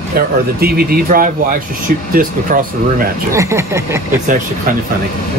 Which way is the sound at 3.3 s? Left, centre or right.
Centre.